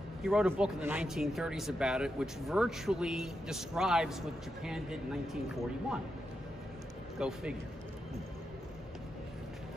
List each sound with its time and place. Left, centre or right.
0.2 s speech: centre
7.2 s speech: centre